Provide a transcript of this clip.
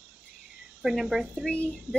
For number 3,